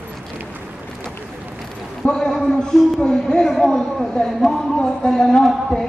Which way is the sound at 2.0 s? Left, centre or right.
Centre.